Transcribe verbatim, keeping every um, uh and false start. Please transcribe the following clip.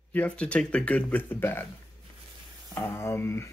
You have to take the good with the bad. Um,